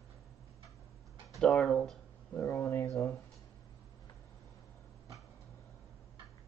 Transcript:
Darnold, whatever one he's on.